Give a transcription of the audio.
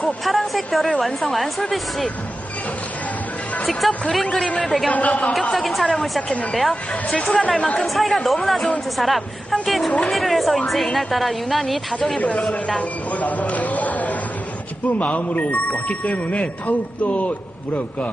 파랑색 별을 완성한 솔비 씨. 직접 그린 그림을 배경으로 본격적인 촬영을 시작했는데요. 질투가 날 만큼 사이가 너무나 좋은 두 사람, 함께 좋은 일을 해서인지 이날따라 유난히 다정해 보였습니다. 기쁜 마음으로 왔기 때문에 더욱더 뭐랄까.